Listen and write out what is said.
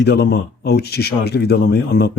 Vidalama, avuç içi şarjlı vidalamayı anlatmaya.